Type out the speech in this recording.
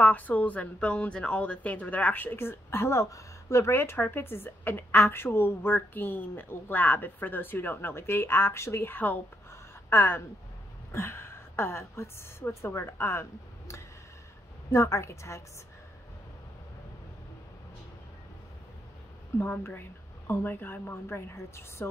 Fossils and bones and all the things where they're actually, because hello, La Brea Tarpits is an actual working lab, for those who don't know. Like, they actually help, what's the word? Not architects. Mom brain. Oh my god, mom brain hurts so